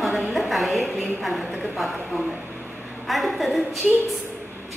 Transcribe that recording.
முதல்ல தலையை க்ளீன் பண்ணுறதுக்கு பார்த்துக்கோங்க. அடுத்தது சீக்ஸ்.